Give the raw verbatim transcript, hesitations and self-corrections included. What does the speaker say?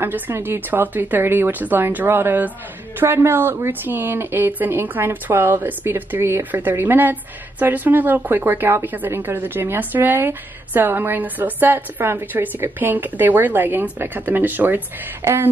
I'm just gonna do twelve through thirty, which is Lauren Giraldo's treadmill routine. It's an incline of twelve, speed of three for thirty minutes. So I just want a little quick workout because I didn't go to the gym yesterday. So I'm wearing this little set from Victoria's Secret Pink. They were leggings, but I cut them into shorts. And